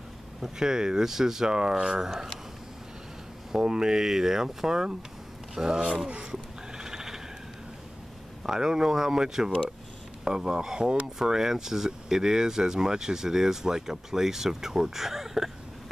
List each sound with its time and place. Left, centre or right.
0.4 s speech: centre
3.5 s speech: centre
6.8 s a sound: centre
8.5 s speech: centre
9.2 s speech: centre